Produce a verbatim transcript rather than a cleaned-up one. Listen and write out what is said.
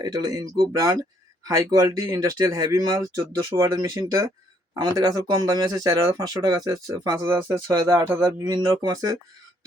এটা হলো ইনকু brand, high quality industrial heavy মাল, চোদ্দোশো ওয়াটের মেশিনটা। আমাদের কাছে কম দামি আছে, চার হাজার পাঁচশো টাকা আছে, পাঁচ হাজার আছে, ছয় হাজার, আট হাজার, বিভিন্ন রকম আছে।